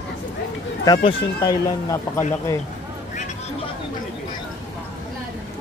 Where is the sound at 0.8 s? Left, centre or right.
Centre.